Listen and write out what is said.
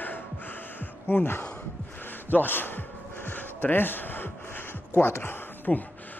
1, 2, 3, 4. Pum.